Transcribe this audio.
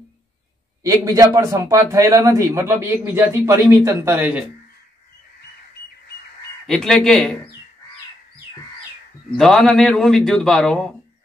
એકબીજા પર સંપાત થયેલા નથી, મતલબ એકબીજાથી પરિમિત અંતરે છે. એટલે કે ધન અને ઋણ વિદ્યુત ભારો.